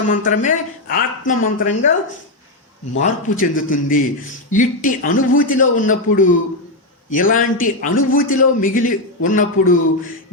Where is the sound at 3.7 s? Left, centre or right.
Left.